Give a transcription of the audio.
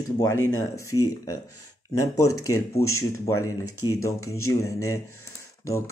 يطلبوا علينا في n'importe quel push يطلبوا علينا ال key. Donc نجيو لهنا، donc.